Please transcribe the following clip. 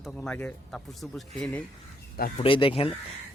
তখন আগে তাপস তুপস খেয়ে নেই, তারপরেই দেখেন।